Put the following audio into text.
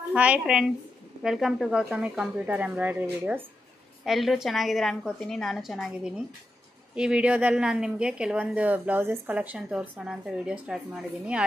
Hi friends, welcome to Gautami computer embroidery videos. ಎಲ್ಲರೂ ಚೆನ್ನಾಗಿದ್ದೀರಾ ಅನ್ಕೋತೀನಿ, ನಾನು ಚೆನ್ನಾಗಿದ್ದೀನಿ. ಈ ವಿಡಿಯೋದಲ್ಲಿ ನಾನು ನಿಮಗೆ ಕೆಲವೊಂದು ಬ್ಲೌಸಸ್ ಕಲೆಕ್ಷನ್ ತೋರಿಸೋಣ ಅಂತ ವಿಡಿಯೋ ಸ್ಟಾರ್ಟ್ ಮಾಡಿದ್ದೀನಿ.